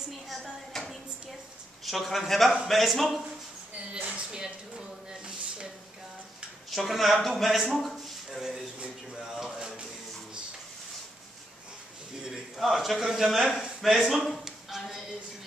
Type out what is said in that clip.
اسمي هبة and it means gift. شكرا هبة. ما اسمك؟ أنا اسمي عبدول and that means slave of God. شكرا عبدو. ما اسمك؟ أنا اسمي جمال and it means beauty. شكرا جمال. ما اسمك؟ أنا اسمي.